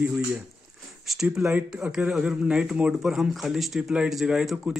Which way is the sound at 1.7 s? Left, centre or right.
Centre.